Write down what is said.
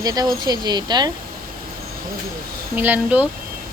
যেটা হচ্ছে যে এটার মিলান্ডো।